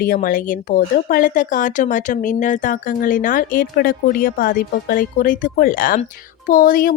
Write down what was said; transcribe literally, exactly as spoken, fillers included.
மழையின் போது பலத்த காற்று மற்றும் மின்னல் தாக்கங்களினால் ஏற்படக்கூடிய பாதிப்புகளை குறைத்துக் கொள்ள போதிய.